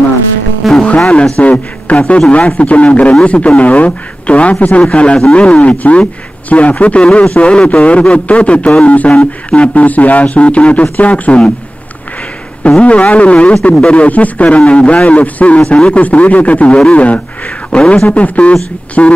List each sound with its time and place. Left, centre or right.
0.7 s music: centre
1.4 s speech: left
12.8 s speech: left
14.0 s a man's voice: left
18.1 s speech: left